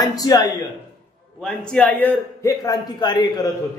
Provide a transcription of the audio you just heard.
वांची अय्यर हे क्रांतिकार्य करत होते.